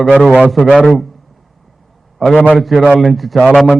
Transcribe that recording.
గారు, వాసు గారు, అదే మరి చీరాల నుంచి చాలా మంది.